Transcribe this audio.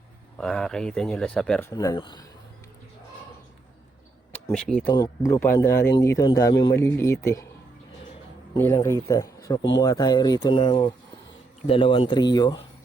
Makakita nyo lang sa personal. Miski itong blue panda natin dito, ang daming maliliit eh. Hindi lang kita. So kumuha tayo rito ng dalawang trio.